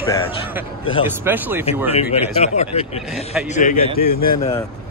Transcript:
Badge. Especially if you wear a good guy's badge. How you doing, man? And then.